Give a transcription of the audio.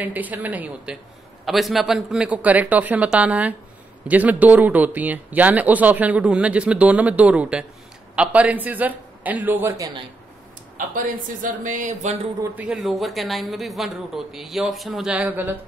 Dentition में नहीं होते। अब इसमें अपन को करेक्ट ऑप्शन बताना है जिसमें दो रूट होती हैं, यानी उस ऑप्शन को ढूंढना है जिसमें दोनों में दो रूट है, upper incisor and lower canine. Upper incisor में वन रूट होती है, लोअर कैनाइन में भी वन रूट होती है, ये ऑप्शन हो जाएगा गलत।